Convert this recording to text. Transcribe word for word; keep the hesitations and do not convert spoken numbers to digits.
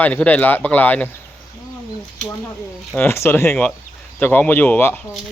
นี่คือได้หลายบักหลายเนี่ย สวนเขาเอง เออสวนเองวะเจ้าของบ่อยู่วะ ของ